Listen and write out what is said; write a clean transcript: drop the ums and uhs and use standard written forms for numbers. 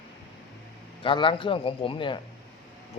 การล้างเครื่องของผมเนี่ย